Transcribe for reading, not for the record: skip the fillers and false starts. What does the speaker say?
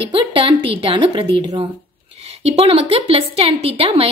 மதிப்பு tan தீட்டான்னு பிரதிடுறோம். இப்போ நமக்கு plus tan theta.